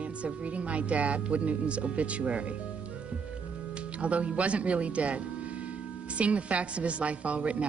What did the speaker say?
Of reading my dad, Wood Newton's obituary. Although he wasn't really dead, seeing the facts of his life all written out.